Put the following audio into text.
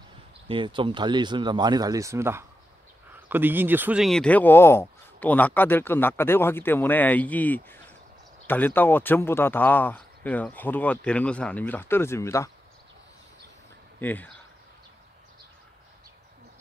예, 좀 달려 있습니다. 많이 달려 있습니다. 근데 이게 이제 수정이 되고 또 낙가될 건 낙가되고 하기 때문에 이게 달렸다고 전부 다 호두가 되는 것은 아닙니다. 떨어집니다. 예.